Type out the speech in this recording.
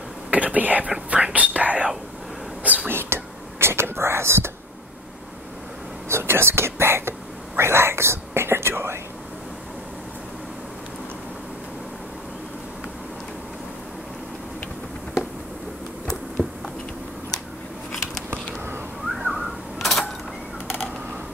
Gonna be having French style sweet chicken breast. So just get back, relax, and enjoy.